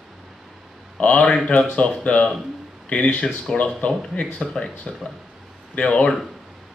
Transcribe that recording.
or in terms of the Keynesian school of thought, etc., etc. They all.